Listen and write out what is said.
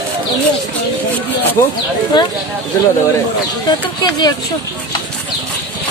আপু? হ্যাঁ? তেঁতুল কত করে? তেঁতুল কেজি 100।